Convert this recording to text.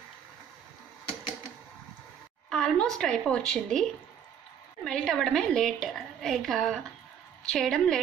Almost అయిపోవచ్చింది. Melt అవ్వడమే late, ఇక చేయడం లేట్.